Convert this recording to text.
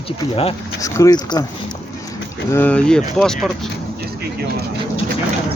Скритка. Є паспорт.